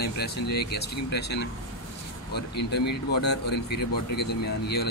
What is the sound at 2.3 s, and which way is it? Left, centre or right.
Speech, left.